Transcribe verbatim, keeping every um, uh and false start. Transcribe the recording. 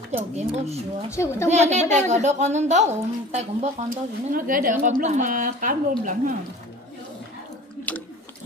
Chầu kiếm bố sữa. Thế này tay có đâu con nó đâu, tay cũng bố con đâu nó cái đỡ con lúc mà cá luôn lắm hả?